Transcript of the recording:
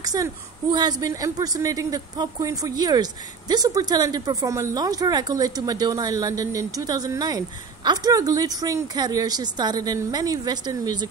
Jackson, who has been impersonating the pop queen for years. This super talented performer launched her accolade to Madonna in London in 2009. After a glittering career, she starred in many Western music.